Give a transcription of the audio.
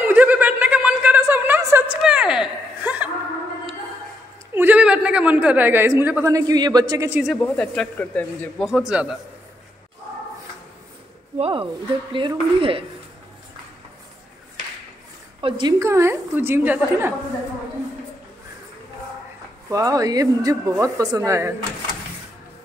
मुझे भी बैठने का मन कर रहा है शबनम, सच में मुझे भी बैठने का मन कर रहा है गाइस। मुझे पता नहीं क्यों ये बच्चे की चीज़ें बहुत अट्रैक्ट करता है मुझे, बहुत ज़्यादा। वाह, उधर प्ले रूम भी है। और जिम कहाँ है? तू जिम जाती थी ना? वाह, ये मुझे बहुत पसंद आया।